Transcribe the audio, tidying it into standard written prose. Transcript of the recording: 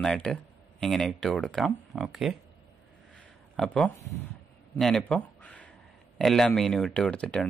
നന്നായിട്ട് ഇങ്ങനെ ഇട്ട് കൊടുക്കാം. ഓക്കെ, അപ്പോൾ ഞാനിപ്പോൾ എല്ലാ മീനും ഇട്ട് കൊടുത്തിട്ടുണ്ട്.